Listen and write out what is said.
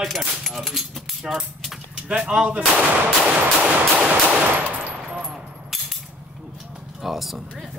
Like a sharp. That all the. Awesome.